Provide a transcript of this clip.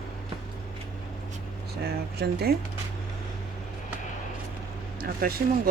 자, 그런데 아까 심은 거.